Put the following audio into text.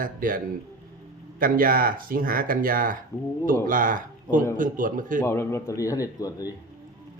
เดือนกันยา สิงหา กันยา โอ้ ตุลา เพิ่งตรวจเมื่อคืน เว้าเรื่องลอตเตอรี่ทันได้ตรวจเลย